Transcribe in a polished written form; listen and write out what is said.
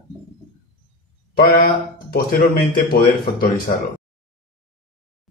Para posteriormente poder factorizarlo.